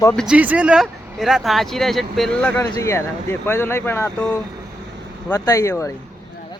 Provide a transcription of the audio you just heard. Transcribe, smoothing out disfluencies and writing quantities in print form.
PUBG છે ને એરા થાચી રહ્યા છે, પેલા કણ છે યાર, દેખાય તો નહીં પણ આ તો વતાઈએ વળી.